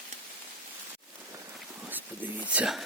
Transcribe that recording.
Ось подивіться.